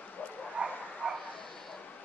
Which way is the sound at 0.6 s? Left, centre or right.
Right.